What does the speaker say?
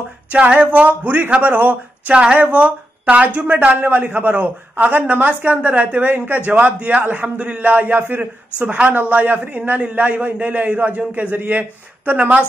चाहे वो बुरी खबर हो, चाहे वो ताज्जुब में डालने वाली खबर हो, अगर नमाज के अंदर रहते हुए इनका जवाब दिया अल्हम्दुलिल्लाह या फिर सुबहान अल्लाह या फिर इन्ना लिल्लाहि व इन्ना इलैहि राजिऊन के जरिए, तो नमाज।